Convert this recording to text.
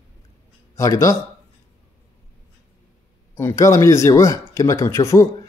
هكذا ونكراميليزيوه كما راكم تشوفوا.